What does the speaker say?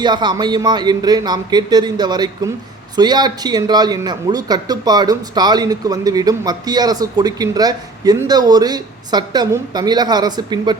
அமையுமா என்று நாம் கேட்டறிந்த வரைக்கும் சுயாட்சி என்றால் என்ன? முழு கட்டுப்பாடும் ஸ்டாலினுக்கு வந்துவிடும். மத்திய அரசு கொடுக்கின்ற எந்த ஒரு சட்டமும் தமிழக அரசு பின்பற்ற.